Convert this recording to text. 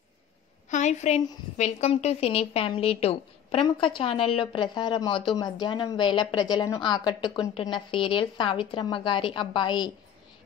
Hi friends, welcome to Cine Family 2. ప్రముఖ ఛానల్లో ప్రసారమవుతూ మధ్యాహ్నం వేళ ప్రజలను ఆకట్టుకుంటున్న సీరియల్ సావిత్రమ్మ గారి అబ్బాయి.